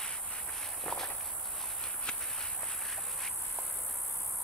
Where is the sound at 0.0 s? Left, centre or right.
Centre.